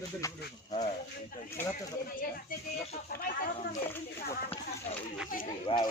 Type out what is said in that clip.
হ্যাঁ।